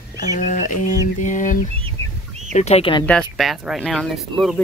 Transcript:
And then they're taking a dust bath right now in this little bit.